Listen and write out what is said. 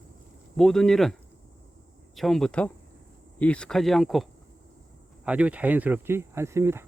모든 일은 처음부터 익숙하지 않고 아주 자연스럽지 않습니다.